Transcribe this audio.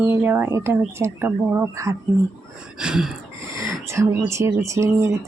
নিয়ে যাওয়া এটা হচ্ছে একটা বড় খাটনি, সব গুছিয়ে গুছিয়ে নিয়ে যেতে।